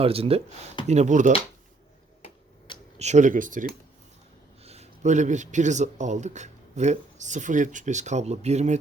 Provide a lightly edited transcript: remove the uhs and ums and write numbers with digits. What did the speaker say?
Haricinde yine burada şöyle göstereyim. Böyle bir priz aldık ve 0.75 kablo 1 metre.